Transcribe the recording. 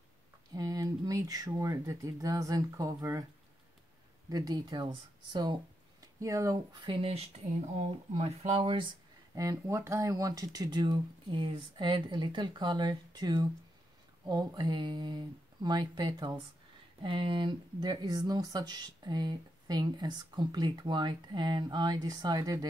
and made sure that it doesn't cover the details. So yellow finished in all my flowers, and what I wanted to do is add a little color to all my petals, and there is no such a thing as complete white, and I decided